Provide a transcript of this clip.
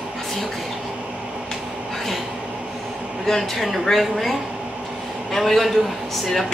I feel good. Okay, we're going to turn the rug around and we're going to do sit up.